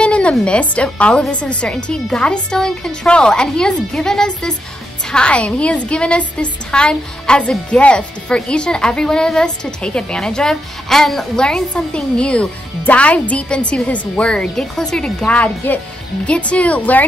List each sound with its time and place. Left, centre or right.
0.0 s a woman's voice: centre